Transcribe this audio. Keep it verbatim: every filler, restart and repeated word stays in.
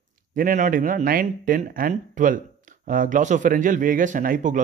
Then என்ன அப்படின்னா nine ten and twelve glossopharyngeal, vagus and hypoglossal.